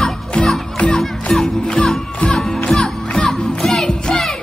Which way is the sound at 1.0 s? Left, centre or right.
Centre.